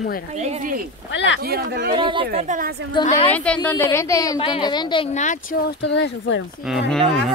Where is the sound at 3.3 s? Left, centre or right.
Centre; by 5.3 s left.